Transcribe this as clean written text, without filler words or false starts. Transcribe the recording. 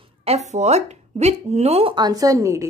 Effort with no answer needed.